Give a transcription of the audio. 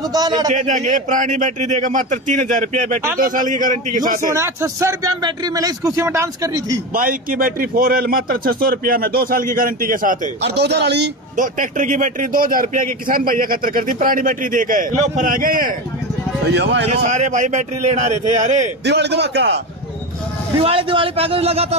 दे देंगे, पुरानी बैटरी देगा मात्र 3000 रुपया बैटरी, 2 साल की गारंटी के साथ। सुना 600 रुपया में बैटरी मिले, इस खुशी में डांस कर रही थी। बाइक की बैटरी 4L मात्र 600 रुपया में, 2 साल की गारंटी के साथ है। और 2000 वाली? दो ट्रैक्टर की बैटरी 2000 रुपया की किसान भैया खातर कर दी, पुरानी बैटरी देकर। लो ऑफर आ गए ये। सही है भाई। ये सारे भाई बैटरी लेना रहे थे यार। दिवाली धमाका। दिवाली दिवाली पैकेज लगातार।